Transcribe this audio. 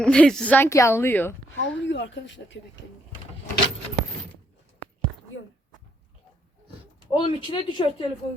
Neyse, sanki anlıyor. Havlıyor arkadaşlar köpekler. Yiyorum. Oğlum içine düşer telefon.